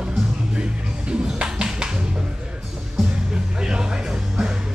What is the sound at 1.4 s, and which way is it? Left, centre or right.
Music, centre.